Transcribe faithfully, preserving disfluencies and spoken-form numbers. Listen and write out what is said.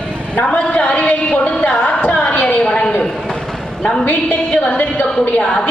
நமக்கு அறிவை கொடுத்த ஆச்சாரியரை வணங்கு. நம் வீட்டுக்கு வந்திருக்கக்கூடிய.